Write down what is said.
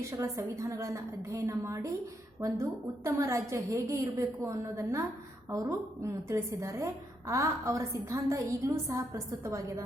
ದೇಶಗಳ ಸಂವಿಧಾನಗಳನ್ನು ಅಧ್ಯಯನ ಮಾಡಿ ಒಂದು ಉತ್ತಮ ರಾಜ್ಯ ಹೇಗೆ ಇರಬೇಕು ಅನ್ನೋದನ್ನು ಅವರು ತಿಳಿಸಿದ್ದಾರೆ. ಅವರ ಸಿದ್ಧಾಂತ ಈಗಲೂ ಸಹ ಪ್ರಸ್ತುತವಾಗಿದೆ.